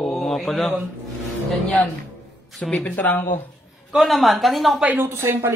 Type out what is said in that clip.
Oo nga pala. Ngayon, yan yan. So, pipinturahan ko. Ikaw naman, kanina ko pa inutos sa'yo yung.